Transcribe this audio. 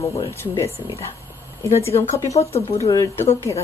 준비했습니다. 이거 지금 커피포트 물을 뜨겁게.